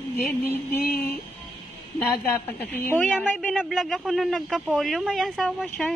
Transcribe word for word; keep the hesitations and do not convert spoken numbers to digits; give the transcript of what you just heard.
Di, di, di. Nagapan kasi yung Kuya, may binablog ako nung nagka-polio. May asawa siya.